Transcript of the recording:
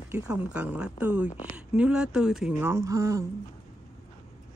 Chứ không cần lá tươi. Nếu lá tươi thì ngon hơn.